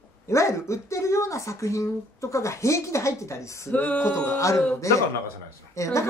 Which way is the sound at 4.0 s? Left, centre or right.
Left.